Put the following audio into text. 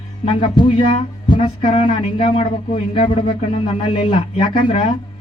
ನಂಗೆ ಪೂಜಾ ಪುನಸ್ಕಾರ ನಾನು ಹಿಂಗ ಮಾಡ್ಬೇಕು ಹಿಂಗ ಬಿಡ್ಬೇಕು ಅನ್ನೋದು ನನ್ನಲ್ಲಿಲ್ಲ. ಯಾಕಂದ್ರೆ.